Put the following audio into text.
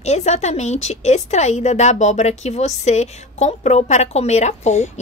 Exatamente extraída da abóbora que você comprou para comer a polpa.